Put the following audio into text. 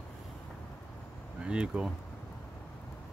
There you go.